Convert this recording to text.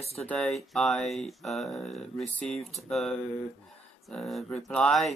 Yesterday, I received a reply.